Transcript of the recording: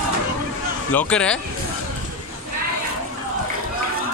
Locker है।